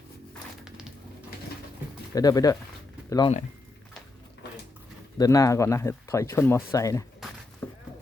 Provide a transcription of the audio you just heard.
ไปเด้อไปเด้อไปลองหน่อย เดินหน้าก่อนนะเดี๋ยวถอยชนมอไซค์นะ